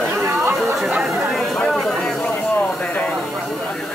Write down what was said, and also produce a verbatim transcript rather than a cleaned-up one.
Io devo muovere.